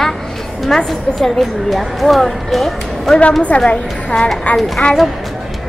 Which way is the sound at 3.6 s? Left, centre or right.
Left.